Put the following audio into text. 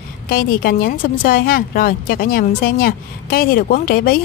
Cây thì cành nhánh sum xuê ha. Rồi cho cả nhà mình xem nha. Cây thì được quấn rễ bí.